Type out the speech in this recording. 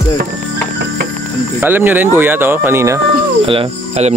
Alam nyo rin kuya to kanina? Alam.